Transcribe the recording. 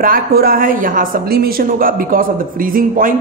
हो रहा है, यहाँ सब्लिमेशन होगा because of the freezing point.